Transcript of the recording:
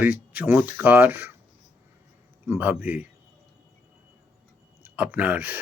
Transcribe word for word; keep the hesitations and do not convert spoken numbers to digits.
চমৎকার ভাবে আপনার।